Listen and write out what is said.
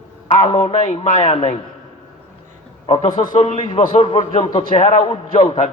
আলো নাই, মায়া নাই। অথচ 40 বছর পর্যন্ত চেহারা উজ্জ্বল থাকে।